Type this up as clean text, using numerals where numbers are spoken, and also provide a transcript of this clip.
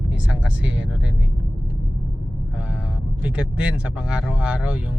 Minsan kasi ano rin eh, bigat din sa pang-araw-araw yung